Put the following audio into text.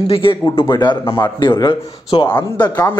ஹிந்திக்கே கூட்டு போயிட்டார் நம்ம அட்லி அவர்கள். ஸோ அந்த